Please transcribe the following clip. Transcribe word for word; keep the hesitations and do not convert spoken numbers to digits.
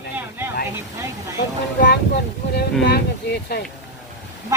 แล้วแล้วเห็นเลย คนมันวางก่อนเมื่อใดมันวางก็สิใส่